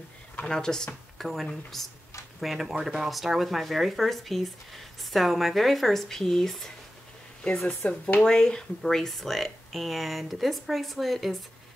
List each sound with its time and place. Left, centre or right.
0.5 s speech: centre
7.4 s speech: left
8.2 s speech: centre